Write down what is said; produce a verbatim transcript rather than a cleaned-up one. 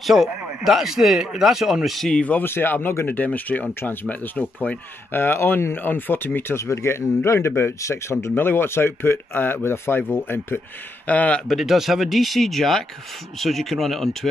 So that's the that's it on receive. Obviously, I'm not going to demonstrate on transmit. There's no point. Uh, on on forty meters, we're getting round about six hundred milliwatts output uh, with a five volt input. Uh, but it does have a D C jack, so you can run it on twelve.